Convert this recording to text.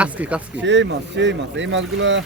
সেই মাছ, সেই মাছ, এই মাছগুলো।